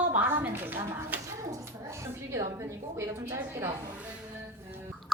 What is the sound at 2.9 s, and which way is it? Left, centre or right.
Speech, right.